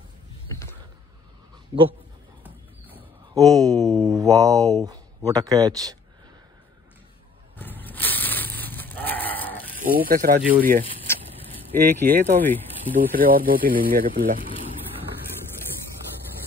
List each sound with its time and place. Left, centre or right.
1.7 s speech: centre
2.9 s a sound: centre
3.6 s speech: centre
7.5 s sheep: centre
9.9 s speech: right
11.7 s speech: centre
12.9 s speech: right